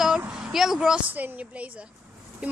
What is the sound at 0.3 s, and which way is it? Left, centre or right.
Speech, centre.